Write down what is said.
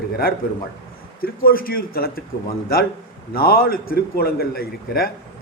வருகிறார் பெருமாள். திருக்கோஷ்டியூர் தலத்துக்கு வந்தால் 4 திருக்கோலங்களில் இருக்கிற